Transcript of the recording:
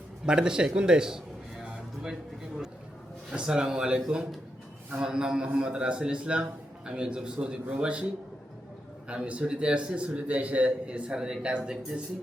বাইরের দেশে? কোন দেশ? দুবাই থেকে। আসসালামু আলাইকুম, আমার নাম মোহাম্মদ রাসেল ইসলাম, আমি একজন সৌদি প্রবাসী। আমি ছুটিতে আসছি, ছুটিতে এসে এই স্যারের কাজ দেখতেছি।